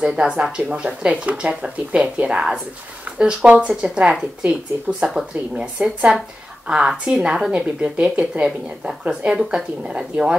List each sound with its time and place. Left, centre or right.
0.0 s speech: centre